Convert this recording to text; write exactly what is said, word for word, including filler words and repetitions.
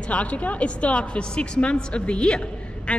Antarctica, it's dark for six months of the year. And